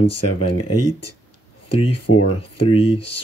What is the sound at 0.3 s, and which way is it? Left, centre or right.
Speech, left.